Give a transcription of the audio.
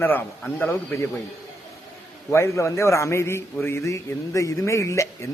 நேரம் ஆகும். அந்த அளவுக்கு பெரிய கோயில். கோயிலுக்குள்ள வந்தே ஒரு அமைதி, ஒரு இது, எந்த இதுவுமே இல்லை.